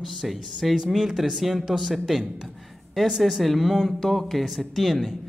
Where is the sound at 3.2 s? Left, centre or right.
Centre.